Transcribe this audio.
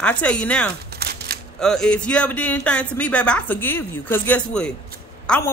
I tell you now, if you ever did anything to me, baby, I forgive you. Because guess what? I want.